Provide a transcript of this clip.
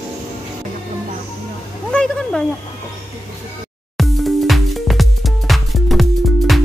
Enggak, itu kan banyak.